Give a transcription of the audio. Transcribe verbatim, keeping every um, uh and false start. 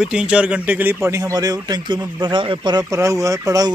तीन चार घंटे के लिए पानी हमारे टंकियों में भरा पड़ा पड़ा हुआ है पड़ा हुआ।